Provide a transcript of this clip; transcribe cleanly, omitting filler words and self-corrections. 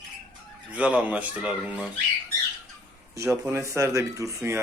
Güzel anlaştılar bunlar. Japonesler de bir dursun ya.